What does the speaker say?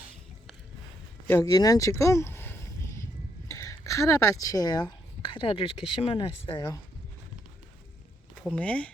여기는 지금 카라밭이에요. 카라를 이렇게 심어놨어요. 봄에.